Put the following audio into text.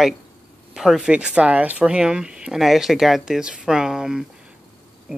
Like perfect size for him. And I actually got this from